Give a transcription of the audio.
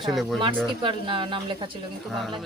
Marks keeper নাম লেখা ছিল, কিন্তু বাংলা।